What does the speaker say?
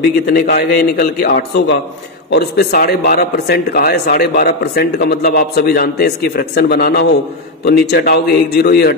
भी कितने का आएगा ये निकल के 800 का, और इस पे 12.5% कहा है। 12.5% का मतलब आप सभी जानते हैं, इसकी फ्रैक्शन बनाना हो तो नीचे हटाओगे एक जीरो, ये।